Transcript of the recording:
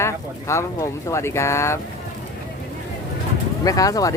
ครับผมสวัสดีครับ แม่ค้าสวัสดี